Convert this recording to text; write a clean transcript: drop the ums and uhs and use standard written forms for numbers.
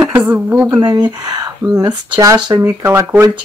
с бубнами, с чашами, колокольчиками.